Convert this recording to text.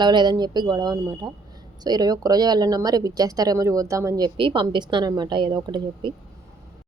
లేదని చెప్పి గొడవ అనమాట. సో ఈరోజు ఒక్కరోజు వెళ్ళండి అమ్మా, రేపు ఇచ్చేస్తారేమో చూద్దామని చెప్పి పంపిస్తాను అనమాట, ఏదో ఒకటి చెప్పి.